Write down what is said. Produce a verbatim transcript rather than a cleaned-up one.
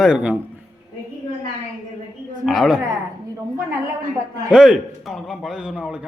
இருக்கும். வெட்டிட்டு வந்தானே இங்க வெட்டிட்டு. அவ்வளோ. நீ ரொம்ப நல்லவன் பார்த்தேன். ஏய், உனக்கெல்லாம் பழைய சோறு அவ்வளோ.